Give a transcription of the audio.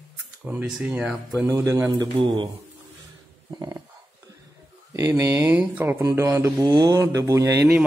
Kondisinya penuh dengan debu. Ini kalau penuh dengan debu, debunya ini.